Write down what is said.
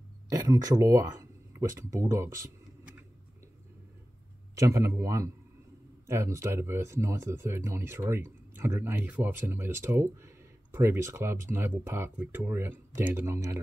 Adam Treloar, Western Bulldogs. Jumper number 1. Adam's date of birth, 9th of the 3rd, 93, 185 centimetres tall. Previous clubs, Noble Park, Victoria, Dandenong.